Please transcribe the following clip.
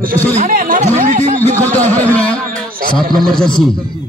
ᱥᱚᱨᱤ, ᱡᱩᱣᱟᱱᱰᱤ ᱴᱤᱢ ᱢᱤᱫ ᱜᱳᱞ ᱛᱮ ᱞᱟᱦᱟ ᱨᱮ ᱢᱮᱱᱟᱭᱟ᱾ 7 ᱱᱚᱢᱵᱚᱨ ᱡᱟᱹᱨᱥᱤ᱾